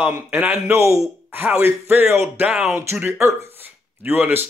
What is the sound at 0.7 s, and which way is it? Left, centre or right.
Speech, right.